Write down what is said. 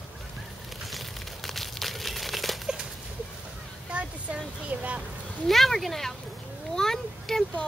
That was the 7 feet about. Now we're gonna have one dimple.